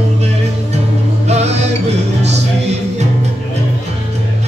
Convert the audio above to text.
Name I will see.